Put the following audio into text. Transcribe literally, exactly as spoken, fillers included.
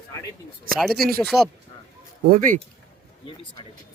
साढ़े तीन सौ सब, वो भी. ये भी साढ़े तीन.